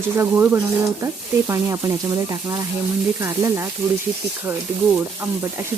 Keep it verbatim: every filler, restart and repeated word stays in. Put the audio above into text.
मिरचीचा घोळ बनवलेला होता ते पाणी आपण याच्यामध्ये टाकणार आहे. म्हणजे कारल्याला थोडीशी तिखट, गोड, आंबट अशी.